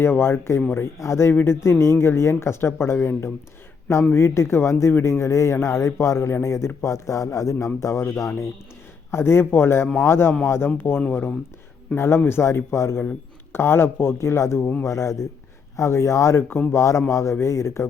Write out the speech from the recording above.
வாழ்க்கை முறை. அதை விடுத்து நீங்கள் ஏன் கஷ்டப்பட வேண்டும், நம் வீட்டுக்கு வந்து விடுங்களே என அழைப்பார்கள் என எதிர்பார்த்தால் அது நம் தவறுதானே. அதே போல் மாதம் மாதம் போன் வரும், நலம் விசாரிப்பார்கள். காலப்போக்கில் அதுவும் வராது. ஆக யாருக்கும் பாரமாகவே இருக்க.